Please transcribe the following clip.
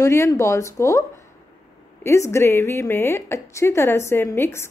Manchurian balls को इस gravy में अच्छी तरह से मिक्स।